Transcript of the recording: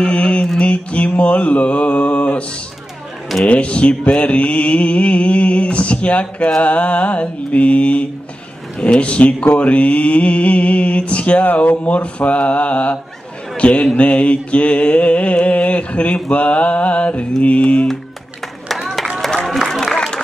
Νίκη Μόλος έχει περίσσια καλή, έχει κορίτσια όμορφα και νέοι και χρυμπάροι.